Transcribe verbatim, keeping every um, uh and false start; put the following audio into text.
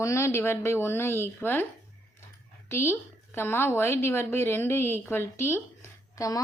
ஒன்று divide by ஒன்று equal t comma y divide by ரெண்டு equal D comma.